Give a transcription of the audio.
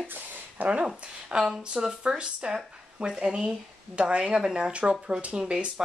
I don't know. So the first step with any dyeing of a natural protein-based